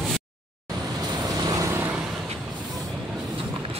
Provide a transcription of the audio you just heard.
(no speech)